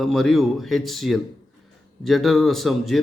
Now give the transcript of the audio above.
మరియు HCl. జఠర రసం.